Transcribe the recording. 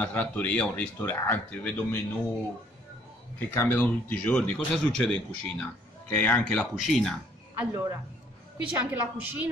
Trattoria, un ristorante, vedo menù che cambiano tutti i giorni. Cosa succede in cucina? Che è anche la cucina. Allora, qui c'è anche la cucina.